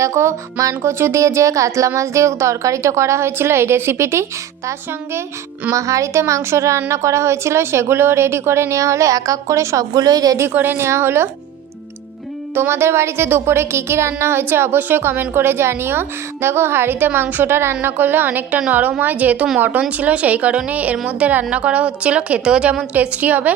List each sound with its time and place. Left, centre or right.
0.0 s speech: right
9.9 s a woman's voice: right
10.5 s speech: right
12.5 s a woman's voice: right